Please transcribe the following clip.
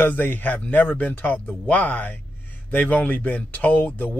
Because they have never been taught the why, they've only been told the